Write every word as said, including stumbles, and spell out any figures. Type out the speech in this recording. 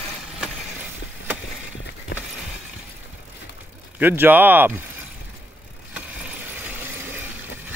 Good job.